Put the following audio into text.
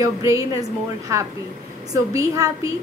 Your brain is more happy. So be happy.